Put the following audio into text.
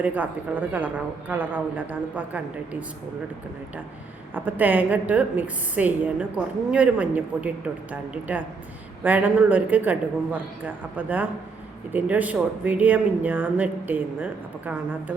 ഒരു കാപ്പി കളറാവില്ല. അതാണ് ഇപ്പോൾ കണ്ട ടീസ്പൂണിൽ എടുക്കുന്നത് കേട്ടോ. അപ്പോൾ തേങ്ങ ഇട്ട് മിക്സ് ചെയ്യാണ്. കുറഞ്ഞൊരു മഞ്ഞൾപ്പൊടി ഇട്ട് കൊടുത്താൽ കേട്ടോ. വേണമെന്നുള്ളവർക്ക് കടുകും വറുക്കുക. അപ്പോൾ അതാ ഇതിന്റെ ഷോർട്ട് വീഡിയോ മിഞ്ഞാന്ന് ഇട്ടേന്ന്. അപ്പോൾ കാണാത്ത.